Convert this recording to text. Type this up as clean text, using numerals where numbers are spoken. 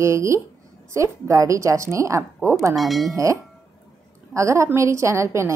लगेगी, सिर्फ गाढ़ी चाशनी आपको बनानी है। अगर आप मेरी चैनल पे नए